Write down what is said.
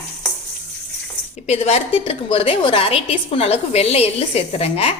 இப்போ இது வறுத்துட்டு இருக்கும்போதே ஒரு அரை டீஸ்பூன் அளவுக்கு வெள்ளை எள்ளு சேர்த்துறேங்க.